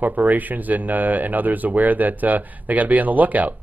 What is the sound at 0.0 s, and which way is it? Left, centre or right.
Speech, right.